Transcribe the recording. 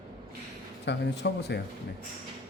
자, 그냥 쳐보세요. 네.